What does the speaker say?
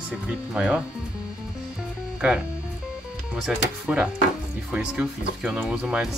C-clip maior, cara, você vai ter que furar. E foi isso que eu fiz, porque eu não uso mais.